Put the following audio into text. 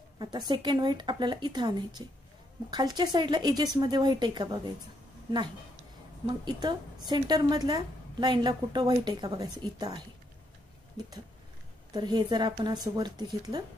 आता second white आपल्याला इथं आणायचे. मग खालच्या साईडला एजेसमध्ये व्हाईट आहे का बघायचं, नाही. मग इथं सेंटरमधल्या लाईनला कुठं व्हाईट आहे का बघायचं, इथं आहे, इथं. तर हे जर आपण असं वरती घेतलं.